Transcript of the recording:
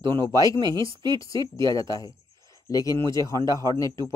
दोनों बाइक में ही split seat दिया जाता है, लेकिन मुझे होंडा हॉर्नेट 2.